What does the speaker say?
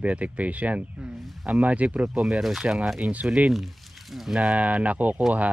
Diabetic patient. Ang magic fruit po, meron siyang insulin na nakukuha.